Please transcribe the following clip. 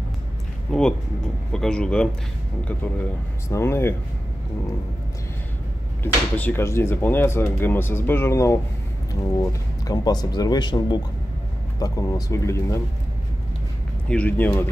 Ну вот, покажу, да, которые основные. В принципе, почти каждый день заполняется. GMSSB журнал. Вот. Compass Observation Book. Так он у нас выглядит, да. Ежедневно.